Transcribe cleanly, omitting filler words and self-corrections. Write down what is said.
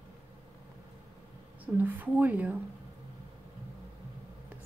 So eine Folie.